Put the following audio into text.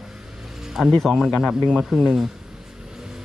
อันที่สองเหมือนกันครับ ดึงมาครึ่งหนึ่ง